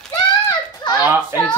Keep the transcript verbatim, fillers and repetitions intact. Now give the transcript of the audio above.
Uh, it's